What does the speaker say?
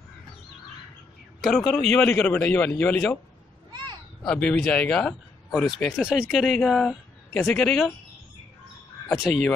करो करो, ये वाली करो बेटा, ये वाली, ये वाली जाओ। अब बेबी जाएगा और उस पर एक्सरसाइज करेगा। कैसे करेगा? अच्छा ये।